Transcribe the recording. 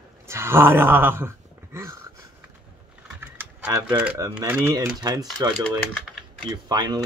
Ta-da! After many intense struggling, you finally